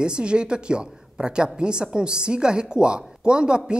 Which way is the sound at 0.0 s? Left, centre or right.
Centre.